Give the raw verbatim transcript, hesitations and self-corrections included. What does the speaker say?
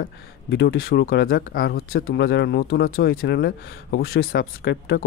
ভিডিওটি শুরু করা যাক। আর হচ্ছে তোমরা যারা নতুন আছো এই চ্যানেলে অবশ্যই সাবস্ক্রাইবটা।